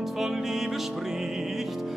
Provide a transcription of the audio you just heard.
Von Liebe spricht.